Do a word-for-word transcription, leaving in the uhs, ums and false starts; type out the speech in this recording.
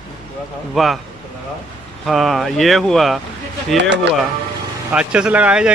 वाह, हाँ ये हुआ, ये हुआ, अच्छे से लगाया जाए।